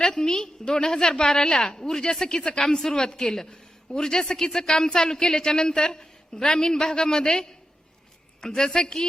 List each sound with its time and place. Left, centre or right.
0.0 s a woman's voice: centre